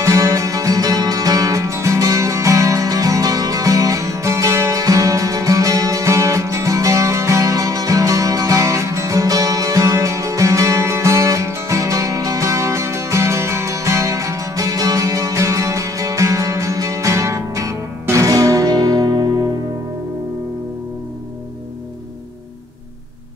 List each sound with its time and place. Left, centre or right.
0.0 s music: right